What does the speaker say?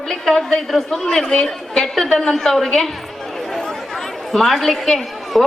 ಕೊಡ್ಲಿಕ್ಕಾಗದೇ ಇದ್ರು ಸುಮ್ಮನಿರ್ರಿ, ಕೆಟ್ಟದನ್ನಂತವ್ರಿಗೆ ಮಾಡ್ಲಿಕ್ಕೆ.